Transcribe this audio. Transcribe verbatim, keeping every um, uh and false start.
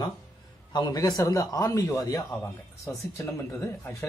அவங்க மிக சிறந்த ஆன்மீகவாதியாக ஆவாங்க. ஸ்வஸ்திக் சின்னம்ன்றது ஆக்சுவலாக.